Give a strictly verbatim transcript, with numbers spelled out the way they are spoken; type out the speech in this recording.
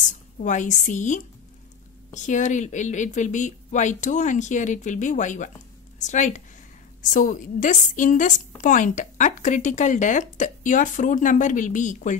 Y C. Here it, it will be Y two and here it will be Y one, right? So this in this point at critical depth, your Froude number will be equal.